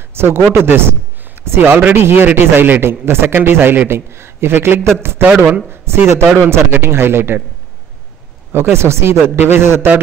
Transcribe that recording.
So go to this. See, already here it is highlighting, the second is highlighting. If I click the third one, see the third ones are getting highlighted. Okay, so see the device is the third.